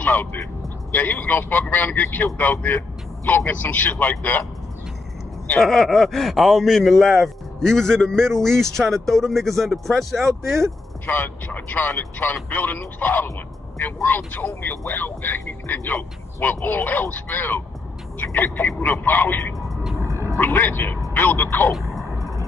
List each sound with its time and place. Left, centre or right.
0.0 s vehicle: left
0.9 s a man's voice: left
5.6 s speech: centre
11.1 s a man's voice: left
19.7 s vehicle: centre
20.1 s a sound: right
20.3 s a man's voice: left
21.7 s a sound: centre